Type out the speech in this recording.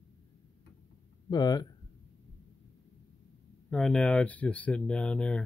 But right now it's just sitting down there.